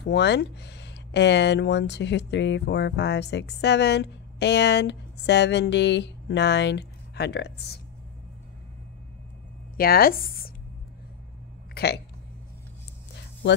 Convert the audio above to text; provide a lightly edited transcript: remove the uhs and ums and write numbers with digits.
1, and 1, 2, 3, 4, 5, 6, 7, and 79 hundredths. Yes? Okay. Let's